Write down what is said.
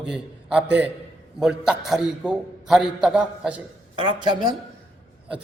여기 앞에 뭘 딱 가리고 가리다가 다시 이렇게 하면.